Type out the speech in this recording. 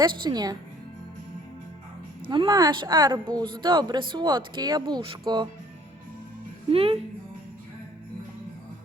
Chcesz czy nie? No masz arbuz, dobre, słodkie jabłuszko. Hmm?